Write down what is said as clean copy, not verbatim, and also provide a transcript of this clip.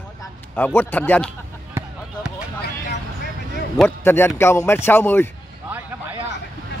Quách Thành Danh. Quách Thành Danh cao 1m60.